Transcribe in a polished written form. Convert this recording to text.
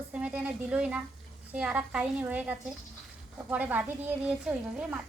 Cement এনে দিলই না, সে আর এক কাহিনী হয়ে গেছে। তো পরে বাদি দিয়ে দিয়েছে, ওইভাবে মাটি।